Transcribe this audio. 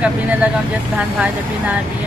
पीने लगा हूँ, जिस बहन भाई ने पीना है पिए।